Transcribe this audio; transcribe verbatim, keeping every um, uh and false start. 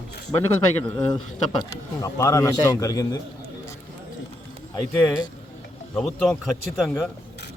బండి కొంచెం పైకి చెప్పండి. అపార నష్టం కలిగింది. అయితే ప్రభుత్వం ఖచ్చితంగా.